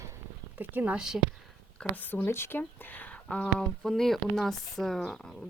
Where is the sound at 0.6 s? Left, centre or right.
Right.